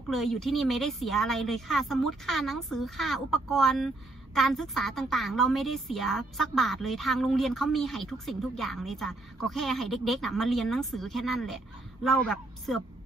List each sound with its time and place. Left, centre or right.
0.1 s a woman's voice: centre